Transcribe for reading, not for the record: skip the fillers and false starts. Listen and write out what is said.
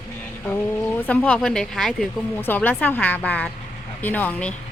โอ้สำพ่อเพิ่นได้ขายถือกว่าหมู่สอบละ25 บาท พี่น้องนี่